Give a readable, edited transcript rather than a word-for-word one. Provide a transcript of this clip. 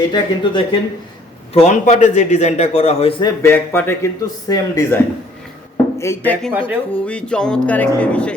এটা কিন্তু দেখেন ফ্রন্ট পার্টে যে ডিজাইনটা করা হয়েছে, ব্যাক পার্টে কিন্তু সেম ডিজাইন। এইটা কিন্তু খুবই চমৎকার একটা বিষয়।